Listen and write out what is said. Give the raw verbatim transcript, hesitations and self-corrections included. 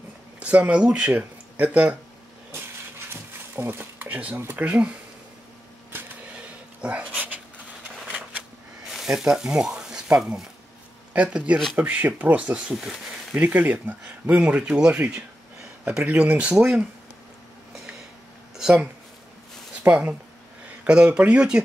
Самое лучшее это, вот, сейчас я вам покажу. Это мох сфагнум. Это держит вообще просто супер, великолепно. Вы можете уложить определенным слоем сам сфагнум. Когда вы польете,